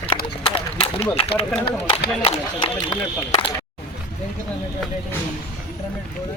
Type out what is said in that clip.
Intermediate board.